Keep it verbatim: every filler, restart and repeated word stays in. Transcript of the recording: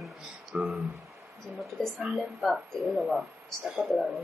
うん。地元でさん連覇っていうのはしたかっただろう。